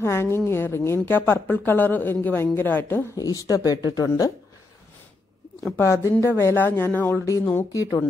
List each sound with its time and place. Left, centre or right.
0.0 s speech: left
3.2 s speech: left
5.8 s speech: left
7.2 s speech: left